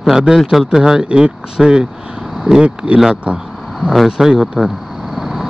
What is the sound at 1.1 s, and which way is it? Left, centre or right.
Speech, right.